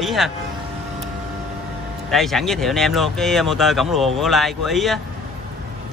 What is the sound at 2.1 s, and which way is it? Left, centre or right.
Speech, centre.